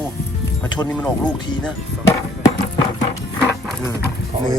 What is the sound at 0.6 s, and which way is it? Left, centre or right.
Speech, centre.